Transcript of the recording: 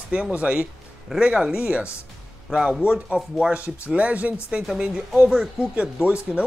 Temos aí regalias para World of Warships Legends, tem também de Overcooked 2, que não